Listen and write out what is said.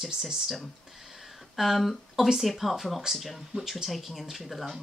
System. Obviously, apart from oxygen, which we're taking in through the lungs.